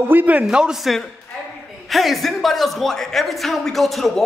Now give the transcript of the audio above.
We've been noticing everything. Hey, is anybody else going? Every time we go to the